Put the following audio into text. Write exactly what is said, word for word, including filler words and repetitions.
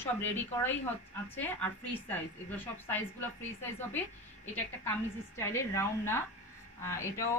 সব রেডি করাই আছে। আর ফ্রি সাইজ, এগুলো সব সাইজগুলো ফ্রি সাইজ হবে। এটা একটা কামিজ স্টাইলের রাউন্ড না, এটাও।